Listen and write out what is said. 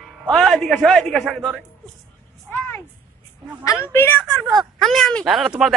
এদিকে আসো, এদিকে আসো, ধরে। আমি ভিডিও করব। আমি না না, তোমার।